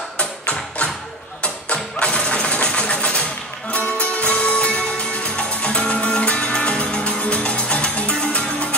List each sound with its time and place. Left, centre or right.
0.2 s music: left